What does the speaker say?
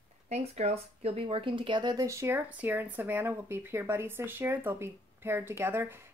Thanks, girls. You'll be working together this year. Sierra and Savannah will be peer buddies this year. They'll be paired together.